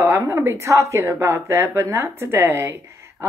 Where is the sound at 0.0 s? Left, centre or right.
Right.